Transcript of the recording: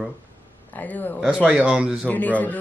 I do it all day. That's why your arms are so broad.